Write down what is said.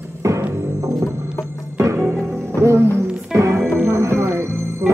Williams got my heart.